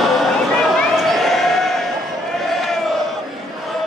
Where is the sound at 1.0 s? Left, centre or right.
Centre.